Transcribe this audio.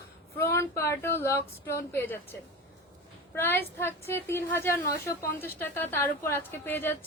Front পার্টও lock stone পেয়ে যাচ্ছেন। Price থাকছে 3950 টাকা। তার উপর আজকে পেয়ে যাচ্ছে।